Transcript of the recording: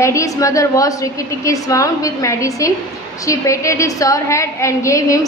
Daddy's mother washed Rikki-Tikki's wound with medicine. She patted his sore head and gave him